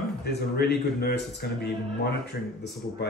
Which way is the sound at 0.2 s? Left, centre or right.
Left.